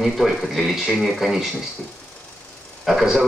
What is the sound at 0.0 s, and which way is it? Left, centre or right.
Speech, centre.